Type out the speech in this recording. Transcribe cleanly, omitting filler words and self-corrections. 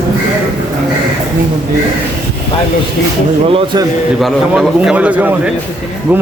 ভালো আছেন? জি, ভালো। কেমন ঘুম হলো? কেমন ঘুম?